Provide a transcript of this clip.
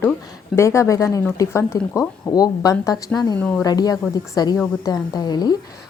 ಬೇಗ ಬೇಗ ನೀನು ಟಿಫನ್ ತಿನ್ಕೊ, ಹೋಗಿ ಬಂದ ತಕ್ಷಣ ನೀನು ರೆಡಿ ಆಗೋದಕ್ಕೆ ಸರಿ ಹೋಗುತ್ತೆ ಅಂತ ಹೇಳಿ.